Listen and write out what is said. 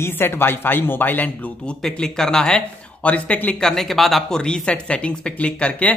Reset WiFi mobile and Bluetooth पे click करना है और इस पे क्लिक करने के बाद आपको रीसेट सेटिंग्स पे क्लिक करके।